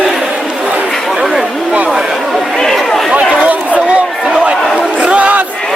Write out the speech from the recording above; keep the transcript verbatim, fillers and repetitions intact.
Давайте ломимося, ломимося, давайте. Раз!